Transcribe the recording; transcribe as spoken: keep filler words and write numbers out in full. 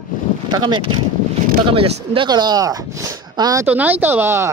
高め。高めです。だから、あと、ナイターは、